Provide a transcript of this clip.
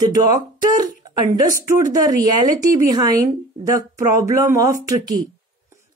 The doctor understood the reality behind the problem of Tricky.